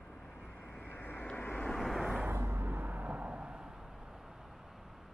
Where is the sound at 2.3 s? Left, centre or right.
Right; by 3.7 s centre.